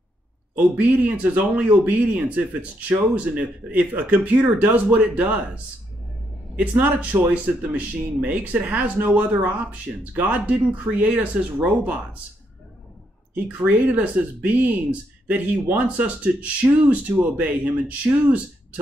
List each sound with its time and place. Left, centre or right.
0.6 s speech: right
13.3 s speech: right